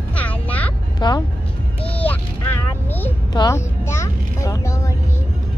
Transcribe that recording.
Tala. Po. I Ami. Po. Ida. Oloni.